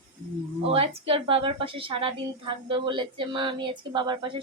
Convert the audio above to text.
ও আজকে ওর বাবার পাশে সারাদিন থাকবে বলেছে, মা আমি আজকে বাবার পাশে।